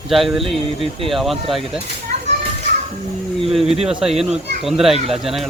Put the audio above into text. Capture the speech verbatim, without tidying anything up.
ಜಾಗದಲ್ಲಿ ಈ ರೀತಿ ಅವಾಂತರ ಆಗಿದೆ. ಮ್, ಈ ವಿಧಿವಶ ಏನು ತೊಂದರೆ ಆಗಿಲ್ಲ ಜನಗಳ.